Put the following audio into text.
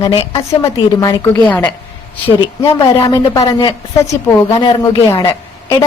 അങ്ങനെ അച്ഛമ്മ തീരുമാനിക്കുകയാണ്. ശരി, ഞാൻ വരാമെന്ന് പറഞ്ഞ് സച്ചി പോകാൻ ഇറങ്ങുകയാണ്. എടാ.